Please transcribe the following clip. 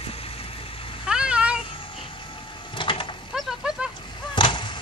Hi! Peppa, Peppa, come on.